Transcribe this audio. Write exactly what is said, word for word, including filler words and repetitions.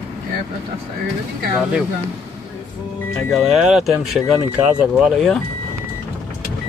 Era pra estar chegando em casa. Valeu. Já. Aí galera, estamos chegando em casa agora aí, ó.